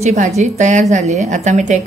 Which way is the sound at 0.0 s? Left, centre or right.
Right.